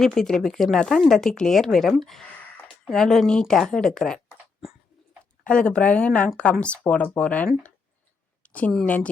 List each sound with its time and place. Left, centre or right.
0.0 s a woman's voice: centre
5.4 s speech: centre